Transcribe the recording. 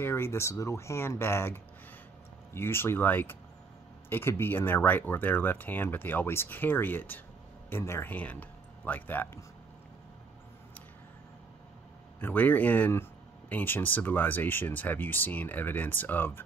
Carry this little handbag, usually like it could be in their right or their left hand, but they always carry it in their hand like that. And where in ancient civilizations have you seen evidence of